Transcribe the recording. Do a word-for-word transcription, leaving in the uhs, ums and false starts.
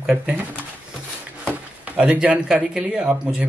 करते हैं। अधिक जानकारी के लिए आप मुझे।